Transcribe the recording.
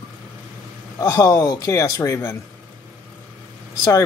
Oh, Chaos Raven. Sorry